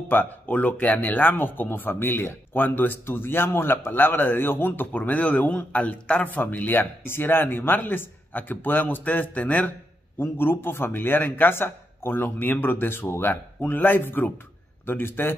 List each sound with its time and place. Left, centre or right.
0.1 s a man's voice: left